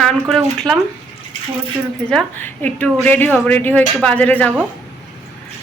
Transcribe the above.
স্নান করে উঠলাম, পুরো চুল ভেজা। একটু রেডি হবো, রেডি হয়ে একটু বাজারে যাব।